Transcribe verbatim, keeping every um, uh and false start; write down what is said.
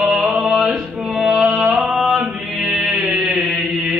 Πανηγύρι.